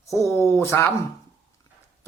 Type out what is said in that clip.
คู่ 3